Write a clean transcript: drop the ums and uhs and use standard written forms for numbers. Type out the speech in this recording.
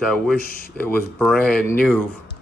I wish it was brand new.